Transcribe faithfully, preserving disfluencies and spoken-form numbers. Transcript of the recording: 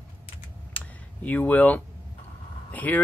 You will hear.